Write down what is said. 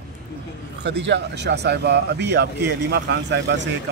खदीजा शाह साहिबा, अभी आपकी अलीमा खान साहिबा से।